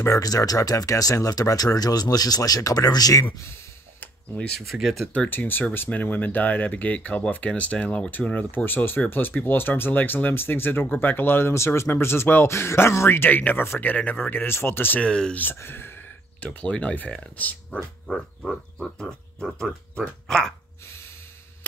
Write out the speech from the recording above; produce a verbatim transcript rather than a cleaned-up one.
Americans that are trapped in Afghanistan, left their Trader Joe's militia slash company regime. At least we forget that thirteen servicemen and women died at Abbey Gate, Kabul, Afghanistan, along with two hundred other poor souls. three hundred plus people lost arms and legs and limbs, things that don't grow back. A lot of them are service members as well. Every day, never forget it, never forget his fault this is. Deploy knife hands. Ha!